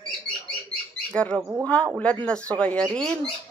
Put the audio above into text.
جربوها ولادنا الصغيرين.